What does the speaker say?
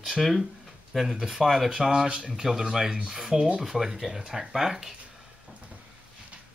2. Then the Defiler charged and killed the remaining 4 before they could get an attack back.